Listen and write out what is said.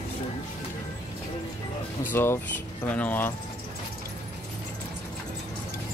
Os ovos também não há.